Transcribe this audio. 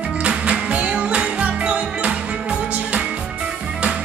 Милый родной, ну не мучай.